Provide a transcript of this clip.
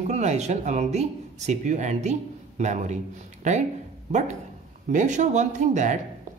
Synchronization among the CPU and the memory, right? But make sure one thing that